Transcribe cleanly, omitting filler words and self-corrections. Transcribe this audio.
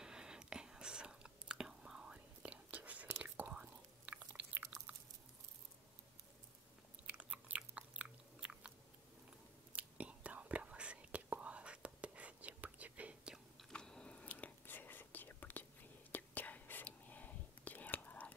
Essa é uma orelha de silicone. Então, para você que gosta desse tipo de vídeo, se esse tipo de vídeo de ASMR te relaxa,